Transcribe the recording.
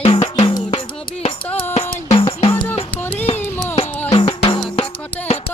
মোৰ হবি তই, মৰম কৰি মই আকাশতে।